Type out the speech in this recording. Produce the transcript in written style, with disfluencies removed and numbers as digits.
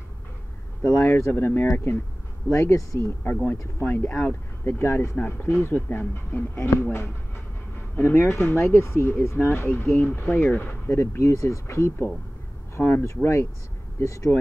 The liars of an American legacy are going to find out that God is not pleased with them in any way. An American legacy is not a game player that abuses people, harms rights, destroys.